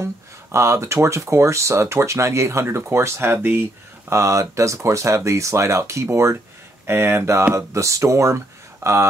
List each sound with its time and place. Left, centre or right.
0.0 s speech: right
4.1 s speech: right